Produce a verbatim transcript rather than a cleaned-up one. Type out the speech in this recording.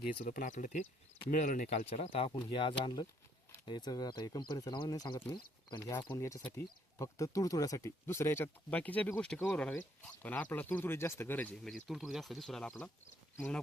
घ्यायचं होतं, पण आपल्याला ते मिळालं नाही कालच्याला. तर आपण हे आज आणलं. याचं आता हे कंपनीचं नाव नाही सांगत मी, पण हे आपण याच्यासाठी फक्त तुडतुड्यासाठी, दुसऱ्या याच्यात बाकीच्या बी गोष्टी कवर होणार आहे, पण आपल्याला तुडतुडी जास्त गरज आहे, म्हणजे तुडतुड जास्त दिसू राहिला आपला, म्हणून.